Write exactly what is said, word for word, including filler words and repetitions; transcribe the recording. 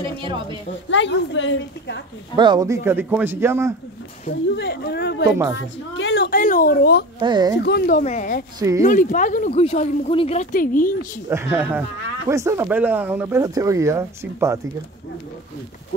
Le mie robe. La Juve. Bravo, dica di come si chiama? La Juve Tommaso. Che lo, e loro, eh? Secondo me, sì. Non li pagano con i soldi, ma con i gratta e vinci. Questa è una bella, una bella teoria, simpatica.